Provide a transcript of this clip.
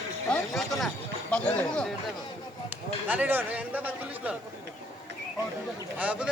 হ্যাঁ?